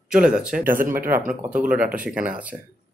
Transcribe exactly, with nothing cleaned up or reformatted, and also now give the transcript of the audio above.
চলে যাচ্ছে। Doesn't matter আপনার কতগুলো ডাটা সেখানে আছে।